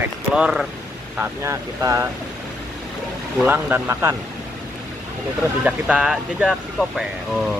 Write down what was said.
Explore, saatnya kita pulang dan makan. Ini terus jejak kita, jejak si Kopet. Oh.